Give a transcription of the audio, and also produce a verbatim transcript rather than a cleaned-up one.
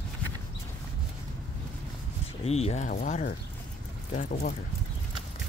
Yeah, water. Got the water.